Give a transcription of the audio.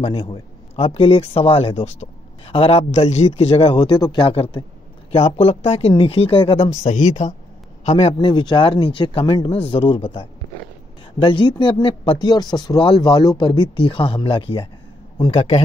बने हुए। आपके लिए एक सवाल है दोस्तों, अगर आप दलजीत की जगह होते तो क्या करते? क्या आपको लगता है कि निखिल का यह कदम सही था? हमें अपने विचार नीचे कमेंट में ज़रूर बताएं। दलजीत ने अपने पति और ससुराल वालों पर भी तीखा हमला किया है। उनका कहना